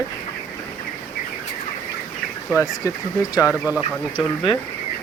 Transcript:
তো আজকে থেকে 4 বেলা পানি চলবে।